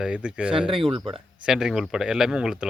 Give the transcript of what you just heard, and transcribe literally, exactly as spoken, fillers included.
இதுக்கு சென்ட்ரிங் உள்பட. சென்ட்ரிங் உள்பட எல்லாமே உங்களுக்கு.